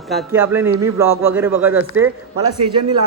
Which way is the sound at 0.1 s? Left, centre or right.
Centre.